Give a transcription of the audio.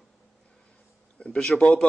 And Bishop Opa